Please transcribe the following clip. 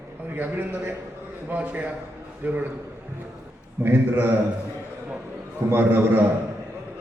ಅವರಿಗೆ ಅಭಿನಂದನೆ, ಶುಭಾಶಯ, ದೇವರು. ಮಹೇಂದ್ರ ಕುಮಾರ್ ಅವರ.